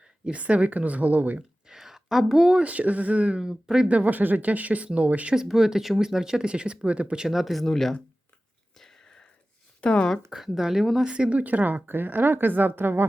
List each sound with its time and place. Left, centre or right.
0.3 s speech: right
1.4 s a sound: centre
2.5 s speech: right
3.4 s speech: centre
3.8 s speech: right
5.3 s speech: centre
7.3 s speech: centre
7.6 s speech: centre
8.8 s a sound: centre
9.8 s speech: left
10.3 s speech: centre
11.0 s speech: right